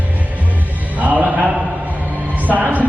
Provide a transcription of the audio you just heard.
เอาละครับ